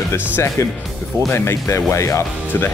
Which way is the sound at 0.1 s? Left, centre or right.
Left.